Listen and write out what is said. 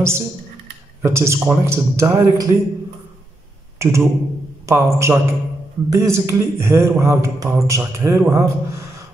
That is connected directly to the power jack. Basically, here we have the power jack, here we have.